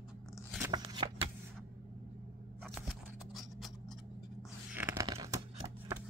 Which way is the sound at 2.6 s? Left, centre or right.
Centre.